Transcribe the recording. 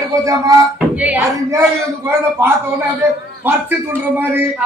போச்சாமா? அருமையாக இந்த குழந்தை பார்த்த உடனே அப்படியே பறிச்சு துண்டுற மாதிரி.